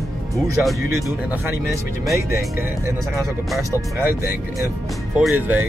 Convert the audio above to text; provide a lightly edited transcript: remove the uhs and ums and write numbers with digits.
Hoe zouden jullie het doen? En dan gaan die mensen met je meedenken. En dan gaan ze ook een paar stappen vooruit denken. En voor je het weet,